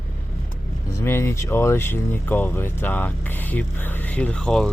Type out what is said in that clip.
Zmienić olej silnikowy, tak. Hill.